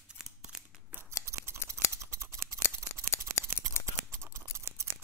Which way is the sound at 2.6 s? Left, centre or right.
Left.